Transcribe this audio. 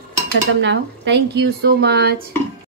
ख़त्म ना हो। Thank you so much.